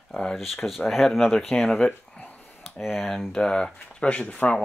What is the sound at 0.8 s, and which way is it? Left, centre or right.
Speech, centre.